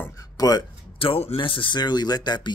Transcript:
But don't necessarily let that be